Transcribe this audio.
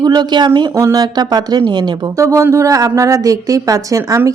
এগুলোকে আমি অন্য একটা পাত্রে নিয়ে নেব। তো বন্ধুরা, আপনারা দেখতেই পাচ্ছেন আমি